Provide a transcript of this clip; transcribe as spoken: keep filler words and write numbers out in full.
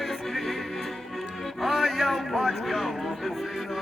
А я в батька.